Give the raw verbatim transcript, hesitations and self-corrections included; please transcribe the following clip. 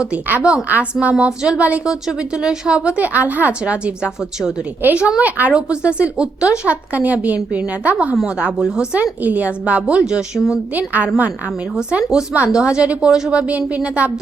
এবং আসমা মফজল বালিকা উচ্চ বিদ্যালয়ের সভাপতি আলহাজ রাজীব জাফর চৌধুরী। এই সময় আরও উপস্থিত ছিলেন উত্তর সাতকানিয়া বিএনপির নেতা মোহাম্মদ আবুল হোসেন, ইলিয়াস বাবুল, জসিমউদ্দিন আরমান, আমির হোসেন, উসমান, দোহাজারী পৌরসভা বিএনপির নেতা আব্দুল।